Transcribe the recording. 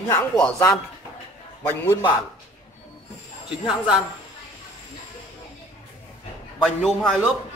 Hãng của Giant, vành nguyên bản chính hãng Giant, vành nhôm hai lớp.